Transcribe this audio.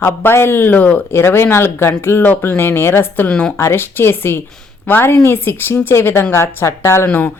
అబ్బాయిలలో 24 గంటల లోపలనే నేరస్తులను అరెస్ట్ చేసి వారిని శిక్షించే విధంగా చట్టాలను.